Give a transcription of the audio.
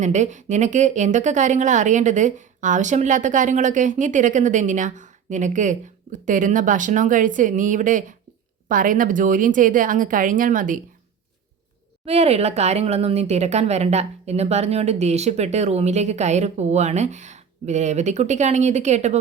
നിനക്ക് എന്തൊക്കെ കാര്യങ്ങളാണ് അറിയേണ്ടത്? ആവശ്യമില്ലാത്ത കാര്യങ്ങളൊക്കെ നീ തിരക്കുന്നത് എന്തിനാ? നിനക്ക് തരുന്ന ഭക്ഷണവും കഴിച്ച് നീ ഇവിടെ പറയുന്ന ജോലിയും ചെയ്ത് അങ്ങ് കഴിഞ്ഞാൽ മതി. വേറെയുള്ള കാര്യങ്ങളൊന്നും നീ തിരക്കാൻ വരണ്ട എന്ന് പറഞ്ഞുകൊണ്ട് ദേഷ്യപ്പെട്ട് റൂമിലേക്ക് കയറി പോവാണ്. രേവതിക്കുട്ടിക്കാണെങ്കിൽ ഇത് കേട്ടപ്പോൾ